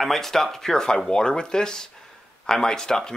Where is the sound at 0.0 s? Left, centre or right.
Centre.